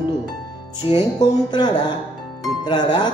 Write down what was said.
Te encontrará e trará.